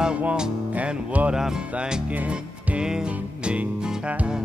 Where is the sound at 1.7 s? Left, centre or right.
Right.